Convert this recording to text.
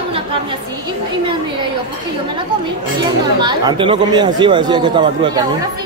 Una carne así y me admiré yo porque yo me la comí y es normal. Antes no comías así, va a decir que estaba cruda también.